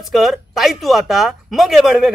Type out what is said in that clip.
कर ताई तू आता, मग हे भडवे.